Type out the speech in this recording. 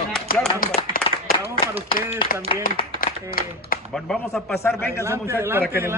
Bravo para ustedes también. Bueno, vamos a pasar, vénganse muchachos, para que nos